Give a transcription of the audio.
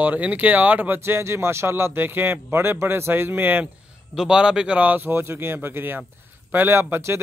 और इनके 8 बच्चे हैं जी माशाल्लाह। देखें बड़े बड़े साइज़ में हैं, दोबारा भी क्रॉस हो चुकी हैं बकरियां। पहले आप बच्चे।